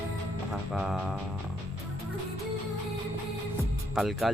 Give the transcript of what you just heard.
Makaka kalkal.